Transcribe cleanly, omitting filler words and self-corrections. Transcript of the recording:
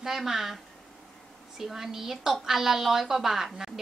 ได้มา สีวันนี้ตกอันละ100 กว่าบาทนะ